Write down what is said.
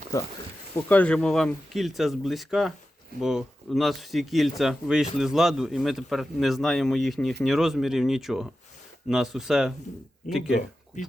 Так, покажемо вам кільця зблизька, бо у нас всі кільця вийшли з ладу, і ми тепер не знаємо їхніх ні розмірів, нічого. У нас усе тільки Ну, да.